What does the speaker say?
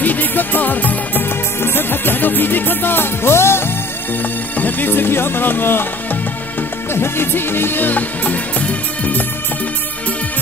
في ديك الدار، سامحك هنا في ديك الدار. هنيتك يا مرأة ما هنيتيني.